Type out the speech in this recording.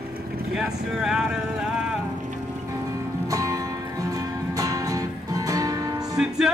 I guess we're out of luck. So